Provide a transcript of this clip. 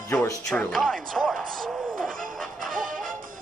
Yours truly. Sports.